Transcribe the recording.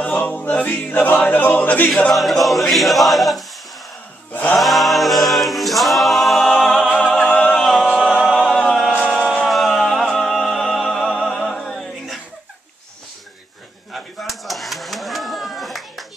Vola, Vila, Vila, Vola, Vila, Vila, Vola, Vila, Vila, Valentine. Absolutely brilliant. Happy Valentine's Day.